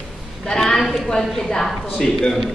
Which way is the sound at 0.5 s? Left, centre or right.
Centre.